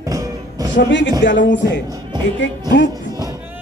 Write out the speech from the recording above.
सभी विद्यालयों से एक एक ग्रुप।